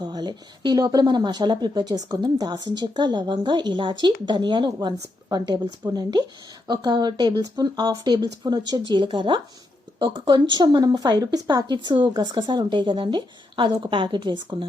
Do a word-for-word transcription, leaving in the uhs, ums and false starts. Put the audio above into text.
ఈ లోపల మనం మసాలా ప్రిపేర్ చేసుకుందాం. దాల్చిన చెక్క, లవంగ, ఇలాచి, ధనియాలు one one table spoon అండి. ఒక table spoon, half table spoon వచ్చే జీలకర్ర, ఒక కొంచెం మనం five rupees packets గసగసాలు ఉంటాయి కదండి, అది ఒక ప్యాకెట్ వేసుకున్నాను.